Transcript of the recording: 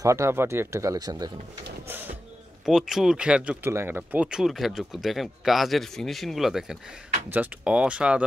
ফাটাফাটি একটা কালেকশন দেখেন, প্রচুর ঘেরযুক্ত লেহেঙ্গাটা, প্রচুর ঘেরযুক্ত। দেখেন কাজের ফিনিশিংগুলো দেখেন, জাস্ট অসাধারণ।